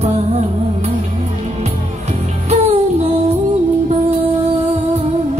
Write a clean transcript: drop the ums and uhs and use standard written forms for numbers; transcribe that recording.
吧，不梦吧。